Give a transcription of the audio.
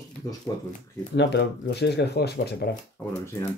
2, 4 hit. No, pero lo suyo es que el juego es por separado. Ah, bueno, que sí, antes.